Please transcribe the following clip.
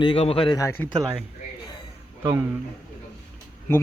นี้ก็ไม่ค่อยได้ถ่ายคลิปเท่าไหร่ ต้อง งุม